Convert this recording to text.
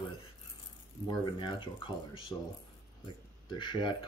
With more of a natural color. So like the shad.